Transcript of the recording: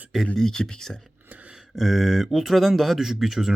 52 piksel. Ultra'dan daha düşük bir çözünürlük.